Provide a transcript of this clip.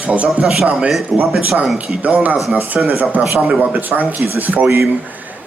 Zapraszamy Łabeczanki do nas na scenę, zapraszamy Łabeczanki ze swoim